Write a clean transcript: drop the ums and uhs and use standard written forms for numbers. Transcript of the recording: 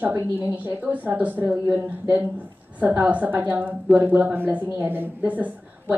Shopping di Indonesia itu 100 triliun dan sepanjang 2018 ini ya, dan this is what